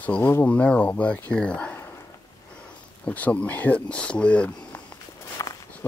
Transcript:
It's a little narrow back here. Like something hit and slid. So